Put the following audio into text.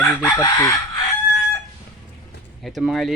Lilipat ko. Ito mga.